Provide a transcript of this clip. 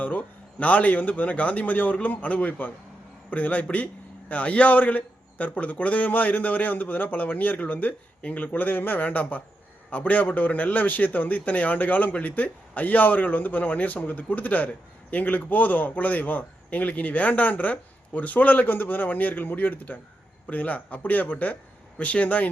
நாளை வந்து பார்த்தீங்கன்னா காந்திமதி அவர்களும் அனுபவிப்பாங்க. புரியுதுங்களா? இப்படி ஐயா அவர்களே தற்பொழுது குலதெய்வமாக இருந்தவரே வந்து பார்த்தீங்கன்னா பல வன்னியர்கள் வந்து எங்களுக்கு குலதெய்வமே வேண்டாம்ப்பா, அப்படியாப்பட்ட ஒரு நல்ல விஷயத்தை வந்து இத்தனை ஆண்டு காலம் கழித்து ஐயா அவர்கள் வந்து பார்த்தீங்கன்னா வன்னியர் சமூகத்துக்கு கொடுத்துட்டாரு, எங்களுக்கு போதும் குலதெய்வம், எங்களுக்கு இனி வேண்டான்ற ஒரு சூழலுக்கு வந்து பார்த்தீங்கன்னா வன்னியர்கள் முடிவெடுத்துட்டாங்க. புரியுதுங்களா? அப்படியாப்பட்ட விஷயம்தான்.